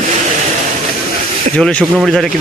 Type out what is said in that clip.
ঝোলে শুকনো মরিচ।